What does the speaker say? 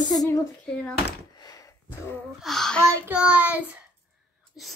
Sending on the cleaner. Bye guys.